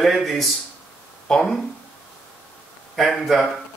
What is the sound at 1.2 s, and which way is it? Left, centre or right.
Speech, centre.